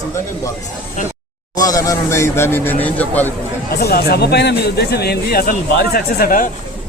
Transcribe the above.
నేను భావిస్తాను. ఉన్నాయి, దాన్ని నేను ఏం చెప్పాలి ఇప్పుడు? అసలు ఆ సభ పైన మీ ఉద్దేశం ఏంది? అసలు భారీ సక్సెస్ అట.